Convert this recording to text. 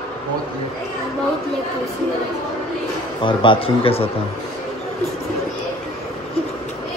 बहुत लेट था उसी वजह से। और बाथरूम कैसा था?